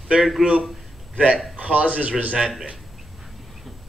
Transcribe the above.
Third group that causes resentment.